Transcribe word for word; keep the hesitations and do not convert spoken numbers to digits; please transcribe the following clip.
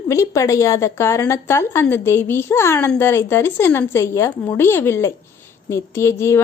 விழிப்படையாத காரணத்தால் அந்த தெய்வீக ஆனந்தரை தரிசனம் செய்ய முடியவில்லை. நித்திய ஜீவ.